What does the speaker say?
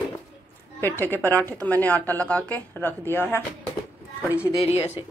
पेठे के पराठे। तो मैंने आटा लगा के रख दिया है, थोड़ी सी देरी ऐसे।